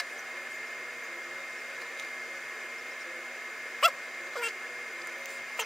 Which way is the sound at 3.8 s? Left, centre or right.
Centre.